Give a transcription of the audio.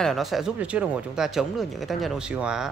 Là nó sẽ giúp cho chiếc đồng hồ chúng ta chống được những cái tác nhân oxy hóa.